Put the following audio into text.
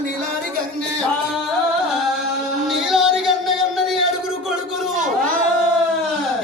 నీలారి గంగ, నీలారి గంగ అన్నది ఏడుగురు కొడుకులు.